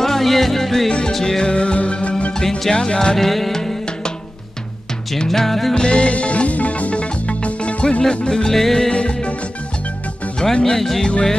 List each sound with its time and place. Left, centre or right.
0.0 s music: centre; by 2.3 s left
2.7 s music: left
3.2 s music: centre
5.3 s music: centre
5.8 s music: left
8.3 s music: centre
8.9 s music: left
10.4 s music: centre
11.0 s music: left